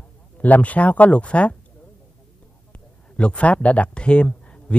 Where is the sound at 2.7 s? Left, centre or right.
Centre.